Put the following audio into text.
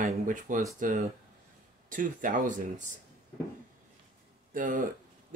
Which was the 2000s. The